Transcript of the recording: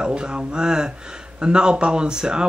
Down there, and that'll balance it out.